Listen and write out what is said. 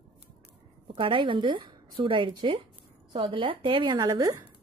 இப்போ கடாய் வந்து சூடாயிடுச்சு. ஸோ அதில் தேவையான அளவு